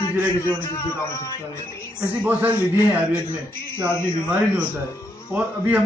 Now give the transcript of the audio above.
जीरे के सेवन से काम हो सकता है। ऐसी बहुत सारी विधियाँ हैं आयुर्वेद में कि आदमी बीमारी नहीं होता है। और अभी हम।